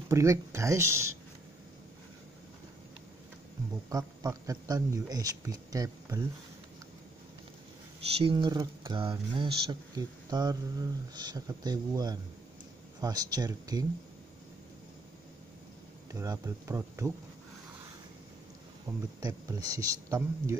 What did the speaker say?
Priwe guys, buka paketan USB cable sing regane sekitar 50.000-an, fast charging, durable produk, compatible system.